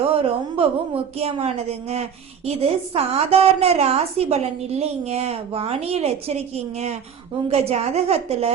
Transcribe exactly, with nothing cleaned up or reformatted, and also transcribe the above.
ரொம்பவும் முக்கியமானதுங்க. இது சாதாரண ராசி பலன் இல்லைங்க, வானியல் எச்சரிக்கைங்க. உங்க ஜாதகத்துல.